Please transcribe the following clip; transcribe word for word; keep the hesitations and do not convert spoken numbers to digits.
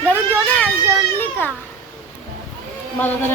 घरून जेवण जेवली का? माझा तर.